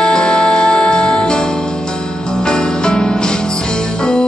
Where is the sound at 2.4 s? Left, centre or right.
Centre.